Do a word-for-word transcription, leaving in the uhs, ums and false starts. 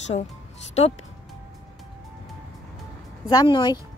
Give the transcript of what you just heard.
Стоп. За мной.